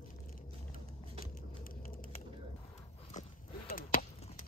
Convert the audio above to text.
여기다 놓을까?